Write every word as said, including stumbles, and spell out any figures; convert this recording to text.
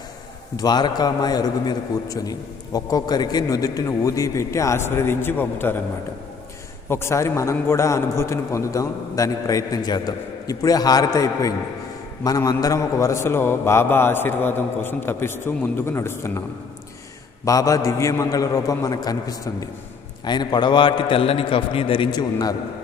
ద్వారకామాయి అరుగు మీద కూర్చొని ఒక్కొక్కరికి నుదుటిని ఊది పెట్టి ఆశీర్వదించి పంపుతారనమాట. ఒకసారి మనం కూడా అనుభూతిని పొందుదాం, దానికి ప్రయత్నం చేద్దాం. ఇప్పుడే హారతి అయిపోయింది. మనం అందరం ఒక వరుసలో బాబా ఆశీర్వాదం కోసం తపిస్తూ ముందుకు నడుస్తున్నాం. బాబా దివ్యమంగళ రూపం మనకు కనిపిస్తుంది. ఆయన పొడవాటి తెల్లని కఫ్నీ ధరించి ఉన్నారు.